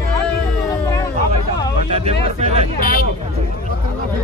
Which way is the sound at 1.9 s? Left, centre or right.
Centre.